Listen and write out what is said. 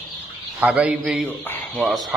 حبايبي وأصحابي.